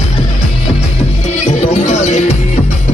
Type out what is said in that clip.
Bobongko.